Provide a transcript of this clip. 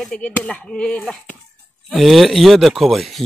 ये देखो भाई।